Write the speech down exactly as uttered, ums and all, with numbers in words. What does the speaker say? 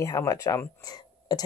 How much um